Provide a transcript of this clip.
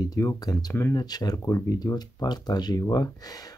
الفيديو، كنتمنى تشاركوا الفيديو، تبارطاجيوه.